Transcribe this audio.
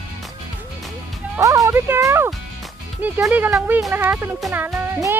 โอ้โหพี่เกล นี่เกลลี่กำลังวิ่งนะคะ สนุกสนานเลย นี่